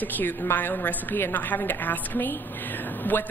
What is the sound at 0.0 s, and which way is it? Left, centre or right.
A woman's voice, left.